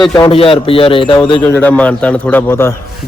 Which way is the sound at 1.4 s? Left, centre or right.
Centre.